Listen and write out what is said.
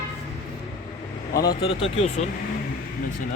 Anahtarı takıyorsun mesela.